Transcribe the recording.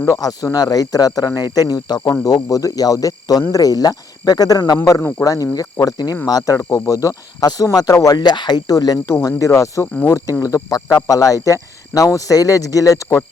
ಹಸುನ ರೈತರ ಹತ್ರನೇ ಐತೆ, ನೀವು ತಗೊಂಡು ಹೋಗ್ಬೋದು, ಯಾವುದೇ ತೊಂದರೆ ಇಲ್ಲ. ಬೇಕಾದರೆ ನಂಬರ್ನು ಕೂಡ ನಿಮಗೆ ಕೊಡ್ತೀನಿ, ಮಾತಾಡ್ಕೋಬೋದು. ಹಸು ಮಾತ್ರ ಒಳ್ಳೆ ಹೈಟು ಲೆಂತು ಹೊಂದಿರೋ ಹಸು, 3 ತಿಂಗಳದ್ದು ಪಕ್ಕಾ ಫಲ ಐತೆ. ನಾವು ಸೈಲೇಜ್ ಗಿಲೇಜ್ ಕೊಟ್ಟು.